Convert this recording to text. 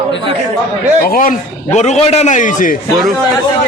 অখন গরু কয়টা নাই অইছে? গরু।